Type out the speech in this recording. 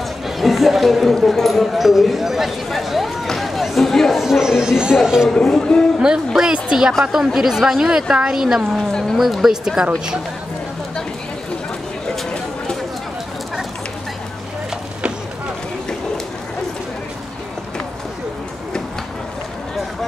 10-я группа подготовит. Судья смотрит 10-ю группу. Мы в Бесте, я потом перезвоню, это Арина, мы в Бесте, короче.